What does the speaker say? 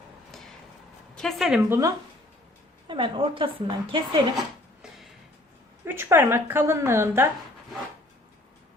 Keselim bunu. Hemen ortasından keselim. 3 parmak kalınlığında.